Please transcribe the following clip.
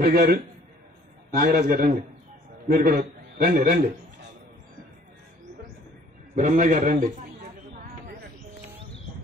గారు, నాగరాజు గారు రండి, మీరు కూడా రండి రండి. బ్రహ్మయ్య గారు రండి.